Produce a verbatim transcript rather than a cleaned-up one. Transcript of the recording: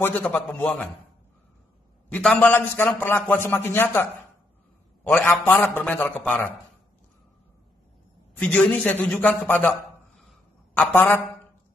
Itu tempat pembuangan. Ditambah lagi sekarang perlakuan semakin nyata oleh aparat bermental keparat. Video ini saya tujukan kepada aparat.